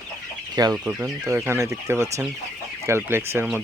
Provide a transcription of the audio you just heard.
খেয়াল করবেন। তো এখানে দেখতে পাচ্ছেন ক্যালপ্লেক্সের মধ্যে।